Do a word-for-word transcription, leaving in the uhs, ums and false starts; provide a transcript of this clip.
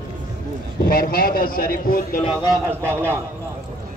فرهاد از سریپول، دلاغا از بغلان.